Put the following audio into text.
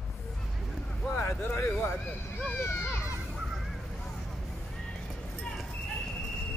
واحد روح عليه واحد.